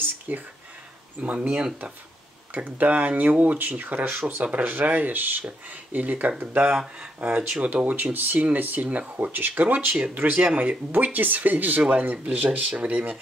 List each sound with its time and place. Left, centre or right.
0.3 s speech: right
2.5 s speech: right
10.4 s speech: right
10.9 s speech: right